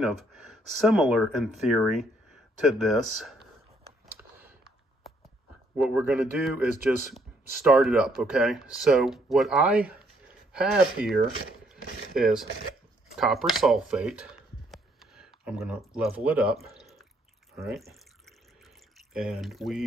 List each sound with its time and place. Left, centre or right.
0.0 s speech: centre
4.4 s a sound: centre
5.8 s speech: centre
18.9 s speech: centre